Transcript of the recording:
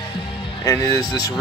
And it is this